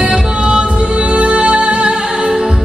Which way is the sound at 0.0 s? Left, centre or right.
Right.